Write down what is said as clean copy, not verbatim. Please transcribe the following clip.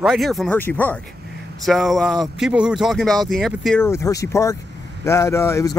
Right here from Hersheypark. So people who were talking about the amphitheater with Hersheypark, that it was